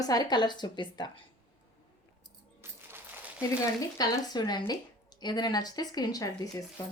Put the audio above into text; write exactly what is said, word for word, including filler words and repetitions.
ఒకసారి కలర్స్ చూపిస్తా. ఇదిగోండి, కలర్స్ చూడండి. ఏదైనా నచ్చితే స్క్రీన్ షాట్ తీసేసుకోండి.